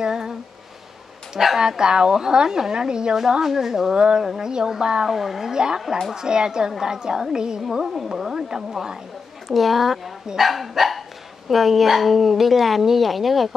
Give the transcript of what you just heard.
Người ta cào hết rồi nó đi vô đó nó lựa rồi nó vô bao rồi nó vác lại xe cho người ta chở đi mướn một bữa trong ngoài. Dạ. Vậy. Rồi đi làm như vậy đó rồi.